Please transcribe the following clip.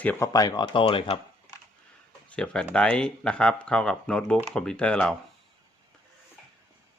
สียบเข้าไปก็auto เลยครับ เสียบแฟลชไดรฟ์นะครับ เข้ากับโน้ตบุ๊กคอมพิวเตอร์เรา